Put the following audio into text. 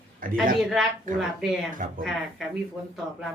อดีต อดีตรักกุหลาบแดง ครับผม ค่ะ ค่ะ มีผลตอบรับ